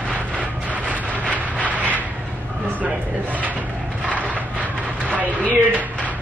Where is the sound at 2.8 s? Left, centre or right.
Right.